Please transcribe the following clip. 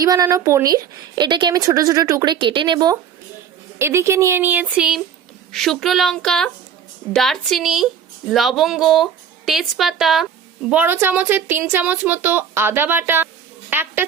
বানানো পনির, এটাকে আমি ছোট ছোট টুকরে কেটে নেব। এদিকে নিয়ে নিয়েছি শুকনো লঙ্কা, দারচিনি, লবঙ্গ, তেজপাতা, বড় চামচের 3 চামচ মতো আদা বাটা, একটা